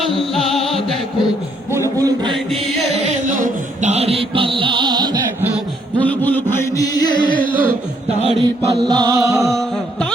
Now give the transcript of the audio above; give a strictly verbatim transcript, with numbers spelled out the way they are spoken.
পাল্লা দেখো বুলবুল ভাই নিয়ে এলো দাড়ি পাল্লা, দেখো বুলবুল ভাই নিয়ে এলো দাড়ি পাল্লা।